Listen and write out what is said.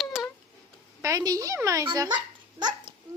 Ben de yiyeyim mi Ayza? Bak.